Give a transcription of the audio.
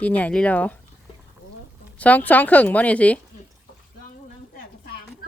ตีนใหญ่ลีลอ สองครึ่งบ่นี่สิ ลองน้ำแตกสาม